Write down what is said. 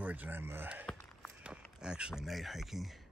And I'm actually night hiking.